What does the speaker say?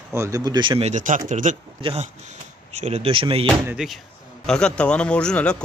Oldu. Bu döşemeyi de taktırdık. Şöyle döşemeyi yeniledik. Fakat tavanım orijinal.